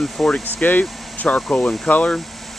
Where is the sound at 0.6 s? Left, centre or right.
Left.